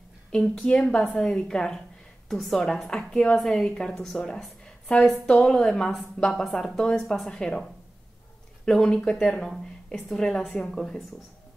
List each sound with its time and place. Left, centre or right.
0.3 s a woman's voice: centre
6.4 s a woman's voice: centre